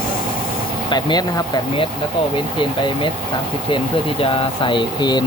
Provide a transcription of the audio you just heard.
8 เมตรนะครับ 8 เมตร แล้วก็เว้นเครนไปเมตร30 เซนเพื่อที่จะใส่เครน